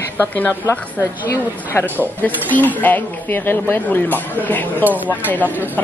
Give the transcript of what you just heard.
حطات لينا ال plat، خصها تجي وتحركو. The steamed egg فيه غير البيض والماء، كيحطوه واقيلا في.